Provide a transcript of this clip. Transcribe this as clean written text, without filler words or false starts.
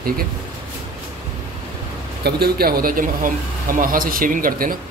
ठीक है। कभी कभी क्या होता है, जब हम हाथ से शेविंग करते हैं ना,